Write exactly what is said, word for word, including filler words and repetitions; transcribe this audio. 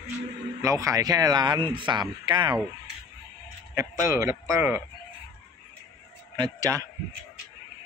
เราขายแค่ล้านสามเก้า Raptor Raptor นะจ๊ะ